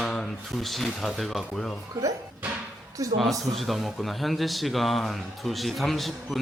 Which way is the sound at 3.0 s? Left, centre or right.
Right.